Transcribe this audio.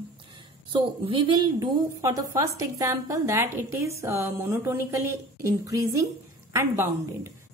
So we will do for the first example that it is monotonically increasing and bounded.